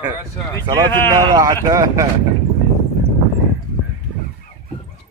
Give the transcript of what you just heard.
صلاة النبي يا حداد.